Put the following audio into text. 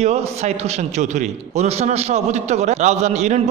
সাইদ হোসেন চৌধুরী। অনুষ্ঠানর সভাপতিত্ব গরে রাউজান ইউনিয়ন।